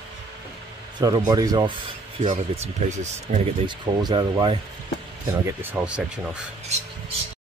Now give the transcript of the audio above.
Throttle bodies off, a few other bits and pieces. I'm going to get these coils out of the way, then I'll get this whole section off.